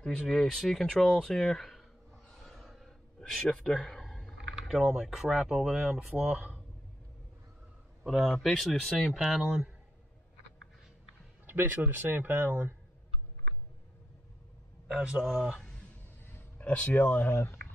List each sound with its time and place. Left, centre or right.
0.0 s speech: centre
2.2 s a sound: centre
4.6 s speech: centre
8.0 s speech: centre
11.4 s speech: right
15.1 s speech: centre
16.5 s speech: left